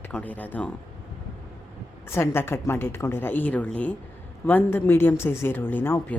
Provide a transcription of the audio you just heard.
ಇಟ್ಕೊಂಡಿರೋದು. ಸಣ್ಣದಾಗಿ ಕಟ್ ಮಾಡಿ ಇಟ್ಕೊಂಡಿರೋ ಈರುಳ್ಳಿ, ಒಂದು ಮೀಡಿಯಮ್ ಸೈಜ್ ಈರುಳ್ಳಿನ ಉಪಯೋಗ.